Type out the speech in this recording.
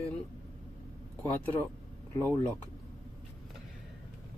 4 Low Lock.